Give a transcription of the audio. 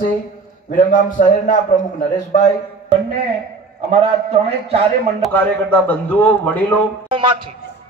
વિરમગામ શહેરના પ્રમુખ નરેશભાઈ, બંને અમારા ત્રણે ચારે મંડળ કાર્યકર્તા બંધુઓ, વડીલો માંથી.